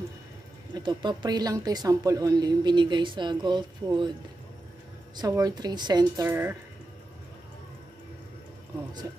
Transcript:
Ito, pa-free lang to, sample only. Yung binigay sa Gulfood, sa World Trade Center. Oh,